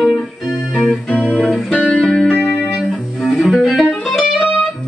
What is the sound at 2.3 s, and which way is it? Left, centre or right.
Music, centre.